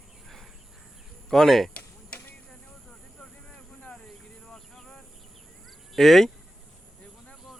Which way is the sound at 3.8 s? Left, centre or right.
Centre.